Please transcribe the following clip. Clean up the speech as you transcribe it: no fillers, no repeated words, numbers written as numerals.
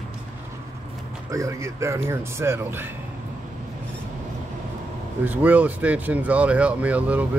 I gotta get down here and settled. These wheel extensions ought to help me a little bit.